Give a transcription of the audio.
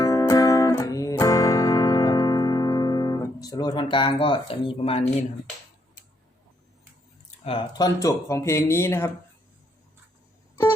เร นะครับ โซโล่ท่อนกลางก็จะมีประมาณนี้นะครับ ท่อนจบของเพลงนี้นะครับ